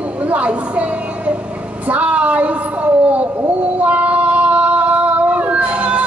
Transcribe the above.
来世再说啊。